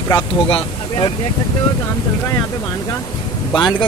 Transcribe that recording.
प्राप्त होगा। और देख सकते हो काम चल रहा है यहाँ पे बांध का।